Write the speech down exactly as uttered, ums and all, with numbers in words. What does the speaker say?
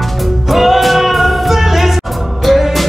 Oh, the thrill is.